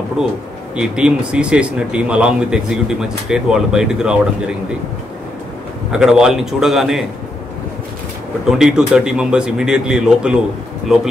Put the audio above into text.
అప్పుడు ఈ team seize చేసిన team along with executive magistrate వాళ్ళు బయటకు రావడం జరిగింది. అక్కడ వాళ్ళని చూడగానే 20 to 30 members immediately లోపల.